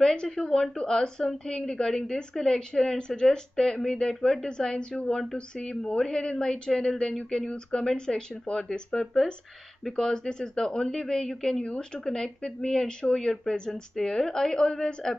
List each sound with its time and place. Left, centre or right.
0.4 s a woman's voice: centre
9.0 s speech: centre
9.9 s a woman's voice: centre
11.6 s speech: left
12.0 s a woman's voice: centre